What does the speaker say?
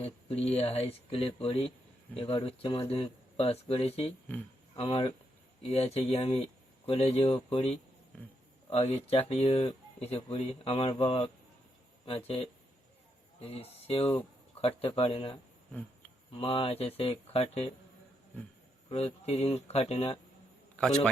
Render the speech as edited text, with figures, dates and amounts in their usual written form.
প্রিয়া high স্কুলে পড়ি। এবার উচ্চ মাধ্যমিক পাস করেছি। আমার ইয়ে আছে কি, আমি কলেজেও পড়ি, আগে চাকরিও এসে পড়ি। আমার বাবা আছে, সেও খাটতে পারে না। মা আছে, সে খাটে, প্রতিদিন খাটে না। কাজ। কোনো।